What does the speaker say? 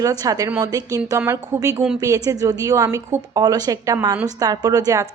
ছাদের মধ্যে, কিন্তু আমার খুবই ঘুম পেয়েছে। যদিও আমি খুব অলস একটা মানুষ, তারপরও যে আজকে।